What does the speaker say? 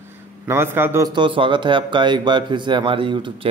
नमस्कार दोस्तों, स्वागत है आपका एक बार फिर से हमारे YouTube channel.